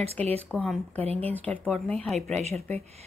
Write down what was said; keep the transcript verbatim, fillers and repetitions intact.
Minutes के लिए इसको हम करेंगे इंस्टेंट पॉट में हाई प्रेशर पे।